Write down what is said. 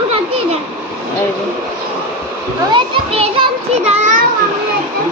এই যে। আমি একটা পেজ আনছি, দাঁড়াও, আমি একটা।